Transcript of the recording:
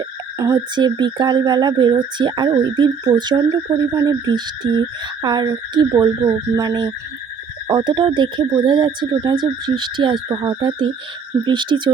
হচ্ছে বিকালবেলা বেরোচ্ছি, আর ওই দিন প্রচণ্ড পরিমাণে বৃষ্টি, আর কি বলবো, মানে অতটাও দেখে বোঝা যাচ্ছিলো না যে বৃষ্টি আসবে, হঠাৎই বৃষ্টি।